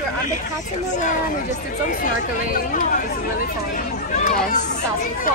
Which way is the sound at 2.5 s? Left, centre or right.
Left.